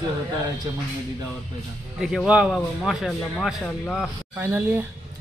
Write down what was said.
होता है चमन में दीदावर पैदा। देखिए वाह वाह वाह, माशाअल्लाह माशाअल्लाह। फाइनली।